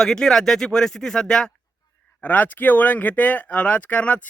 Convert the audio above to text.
बघितली राज्याची परिस्थिती सध्या राजकीय वळण घेते, राजकारणात.